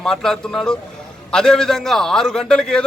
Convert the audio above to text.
మాట్లాడుతున్నాడు. అదేవిధంగా 6 గంటలకి ఏదో